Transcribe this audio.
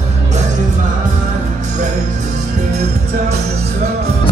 When your mind breaks the spirit of your soul.